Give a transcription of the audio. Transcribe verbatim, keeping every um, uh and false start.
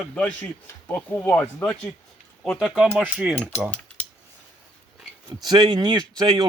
Далі пакувати. Значить, отака машинка. Цей ніж, цей.